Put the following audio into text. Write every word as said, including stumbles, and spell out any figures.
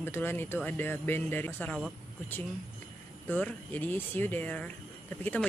Kebetulan itu ada band dari Sarawak, Kuching Tour. Jadi see you there. Tapi kita mau.